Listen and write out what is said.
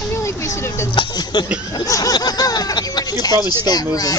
I feel like we should have done this. You could probably still move him.